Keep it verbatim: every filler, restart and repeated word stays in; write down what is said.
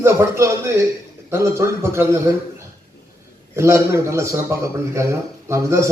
இந்த படத்தில் வந்து நல்ல தொழில்நுட்ப கலைஞர்கள் எல்லாருமே நல்ல சிறப்பாக பண்ணியிருக்காங்க. நான் விதா.